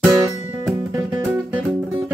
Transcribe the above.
(no speech)